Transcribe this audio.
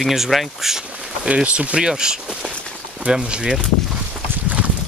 Vinhos brancos superiores. Vamos ver.